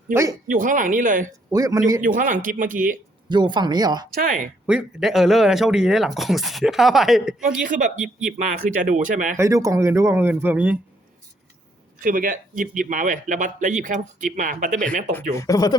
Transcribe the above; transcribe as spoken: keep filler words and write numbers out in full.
อยู่ เฮ้ย อยู่ข้างหลังนี่เลย อุ้ยมันมี อยู่อยู่ข้างหลังกิฟเมื่อกี้ อยู่ฝั่งนี้เหรอ ใช่ อุ้ยได้ error นะโชคดีได้หลังกล่องสีห้าใบ เมื่อกี้คือแบบหยิบหยิบมาคือจะดูใช่ไหม เฮ้ยดูกล่องอื่นดูกล่องอื่นเผื่อมี คือเมื่อกี้หยิบหยิบมาเว้ยแล้วบัตแล้วหยิบแค่กิฟมาบัตเตอร์เบดแม่งตกอยู่ เออ